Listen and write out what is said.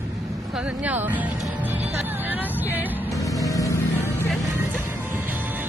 저는요, 이렇게.